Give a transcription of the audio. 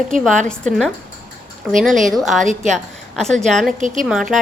వారిస్తున్నా వినలేదు ఆదిత్య. అసలు జానకికి.